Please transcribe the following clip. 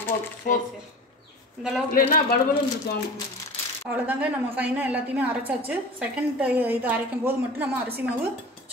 போதும் போதும். இந்த அளவுக்கு இல்லைன்னா படுபடுன்னு இருக்கும். அவ்வளோதாங்க, நம்ம ஃபைனாக எல்லாத்தையுமே அரைச்சாச்சு. செகண்ட் இது அரைக்கும் போது மட்டும் நம்ம அரிசி மாவு.